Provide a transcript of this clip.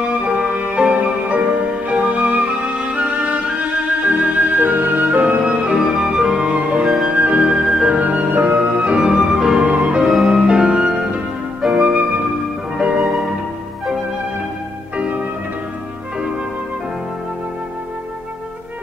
(no speech)